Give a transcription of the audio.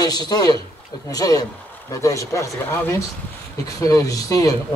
Feliciteer het museum met deze prachtige aanwinst. Ik feliciteer.